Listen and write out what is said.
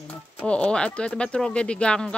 Oh, atuh eta batur oge diganggang.